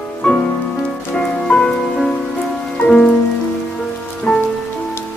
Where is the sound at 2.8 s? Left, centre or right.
Left.